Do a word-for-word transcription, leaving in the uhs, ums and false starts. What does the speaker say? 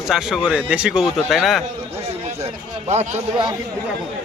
চারশো করে দেশি কবুতর, তাই না? বাচ্চা দেবো।